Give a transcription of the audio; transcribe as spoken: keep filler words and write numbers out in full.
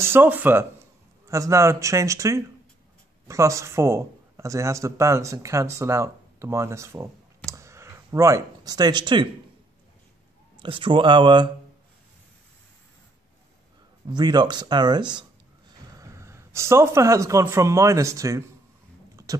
Sulfur has now changed to plus four, as it has to balance and cancel out the minus four. Right, stage two. Let's draw our redox arrows. Sulfur has gone from minus two to